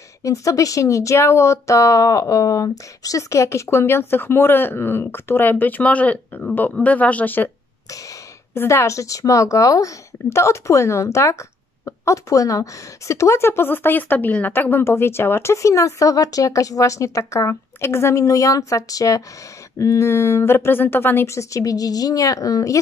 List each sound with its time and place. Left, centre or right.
0.2 s speech: left
8.5 s speech: left